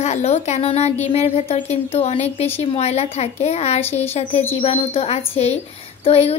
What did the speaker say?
ভালো, কেননা ডিমের ভেতর কিন্তু অনেক বেশি ময়লা থাকে আর সেই সাথে জীবাণু তো আছেই। তো এগুলো।